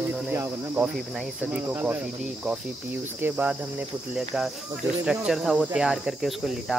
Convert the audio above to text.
उन्होंने कॉफ़ी बनाई, सभी को कॉफ़ी दी, कॉफ़ी पी। उसके बाद हमने पुतले का जो स्ट्रक्चर था वो तैयार करके उसको लिटा।